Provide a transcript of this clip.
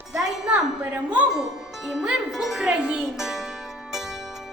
Дай нам перемогу і мир в Україні!